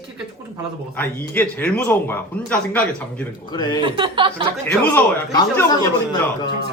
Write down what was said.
게 초코 좀 발라서 먹었어. 아, 이게 제일 무서운 거야. 혼자 생각에 잠기는 거. 그래. 진짜 개 무서워. 야, 끝이 없어 진짜.